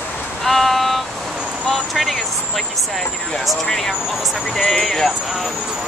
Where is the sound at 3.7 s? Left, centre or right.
Centre.